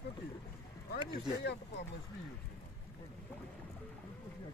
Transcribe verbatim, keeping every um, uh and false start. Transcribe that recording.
Смотри, они стоят там и смеются.